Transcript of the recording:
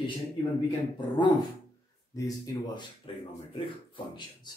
Even we can prove these inverse trigonometric functions.